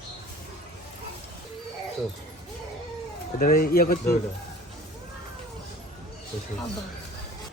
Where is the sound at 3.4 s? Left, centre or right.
Left.